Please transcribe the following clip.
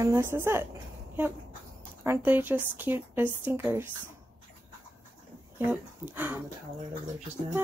And this is it. Yep. Aren't they just cute as stinkers? Yep. On the towel right over there just now.